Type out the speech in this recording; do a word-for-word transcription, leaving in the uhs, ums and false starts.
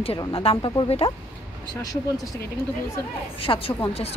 প্রিন্টের ওড়না। দামটা পড়বে এটা সাতশো পঞ্চাশ টাকা। এটা কিন্তু হোলসেল। সাতশো পঞ্চাশ।